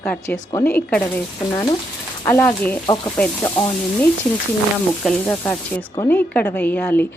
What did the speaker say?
Cut చేసుకొని ఇక్కడ వేస్తున్నాను. అలాగే ఒక పెద్ద ఆనియన్ని చిన్న చిన్న ముక్కలుగా కట్ చేసుకొని ఇక్కడ వేయాలి.